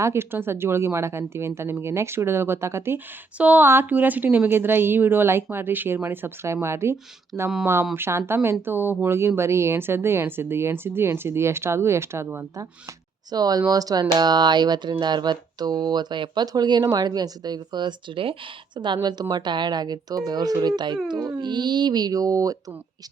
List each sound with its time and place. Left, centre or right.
0.0 s speech: right
3.3 s speech: centre
13.3 s speech: right
19.0 s speech: right